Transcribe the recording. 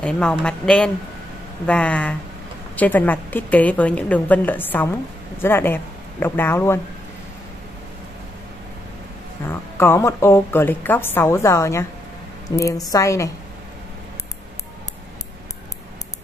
Đấy, màu mặt đen và trên phần mặt thiết kế với những đường vân lượn sóng rất là đẹp, độc đáo luôn. Đó, có một ô cửa lịch góc 6 giờ nha, niềng xoay này.